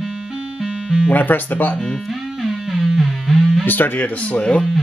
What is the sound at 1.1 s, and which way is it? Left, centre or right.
Speech, left.